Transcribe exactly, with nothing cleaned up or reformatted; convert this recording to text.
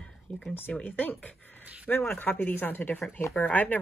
You can see what you think. You might wanna copy these onto different paper. I've never